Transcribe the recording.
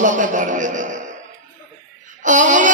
পারবে না। আমরা।